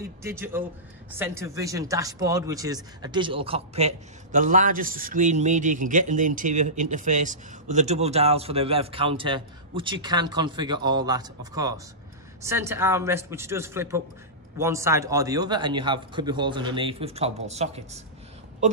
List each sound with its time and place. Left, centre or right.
0.2 s a man's voice: centre